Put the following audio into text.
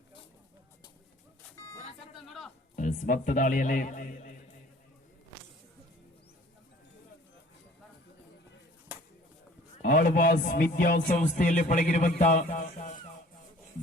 ಮತ್ತೆ ದಾಳಿಯಲ್ಲಿ ಆಳ್ವಾಸ್ ವಿದ್ಯಾಸಂಸ್ಥೆಯಲ್ಲಿ ಪಳಗಿರುವಂತಹ.